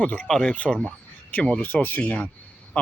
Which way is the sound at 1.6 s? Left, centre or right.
Left.